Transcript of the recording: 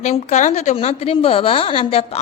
கறந்துட்டோம்னா திரும்ப அந்த.